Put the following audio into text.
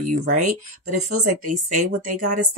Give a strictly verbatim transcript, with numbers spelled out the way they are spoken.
You, right? But it feels like they say what they gotta say.